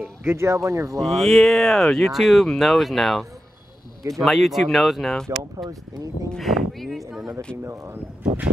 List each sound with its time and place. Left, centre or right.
0.2 s speech: right
1.0 s speech: centre
7.6 s speech: right
8.2 s speech: centre